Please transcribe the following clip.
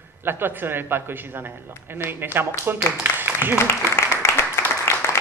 L'attuazione del Parco di Cisanello e noi ne siamo contentissimi.